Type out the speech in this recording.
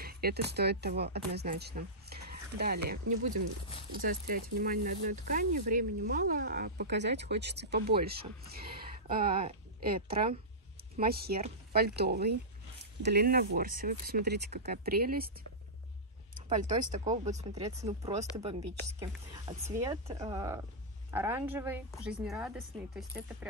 Это стоит того однозначно. Далее, не будем заострять внимание на одной ткани, времени мало, а показать хочется побольше. Этра, мохер, пальтовый, длинноворсовый. Посмотрите, какая прелесть. Пальто из такого будет смотреться, ну, просто бомбически. А цвет оранжевый, жизнерадостный, то есть это прям